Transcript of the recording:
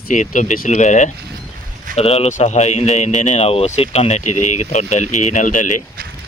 ಇತ್ತು, ಬಿಸಿಲು ಬೇರೆ. ಅದರಲ್ಲೂ ಸಹ ಹಿಂದೆ ಹಿಂದೆನೇ ನಾವು ಸ್ವೀಟ್ ಕಾರ್ನ್ ನೆಟ್ಟಿದ್ದೀವಿ ಈಗ ತೋಟದಲ್ಲಿ, ಈ ನೆಲದಲ್ಲಿ.